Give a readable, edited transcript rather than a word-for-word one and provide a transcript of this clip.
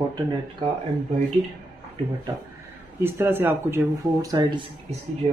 Cotton net का embroidered दुपट्टा। इस तरह से आपको जो है वो फोर साइड इसकी जो है।